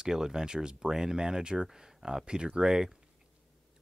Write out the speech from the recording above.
Scale Adventures brand manager, Peter Gray.